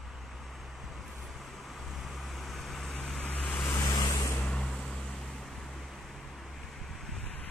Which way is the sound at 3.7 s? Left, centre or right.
Left.